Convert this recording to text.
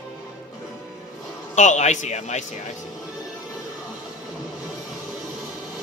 Oh, I see him. I see.